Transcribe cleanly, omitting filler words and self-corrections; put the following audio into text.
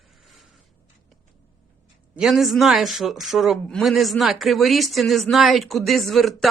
Я не знаю, що ми не знаємо. Криворіжці не знають, куди звертатися.